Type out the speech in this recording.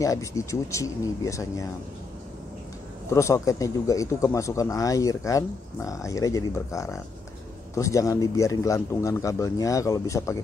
Habis dicuci nih biasanya. Terus soketnya juga itu kemasukan air kan, nah akhirnya jadi berkarat. Terus jangan dibiarin gelantungan kabelnya, kalau bisa pakai.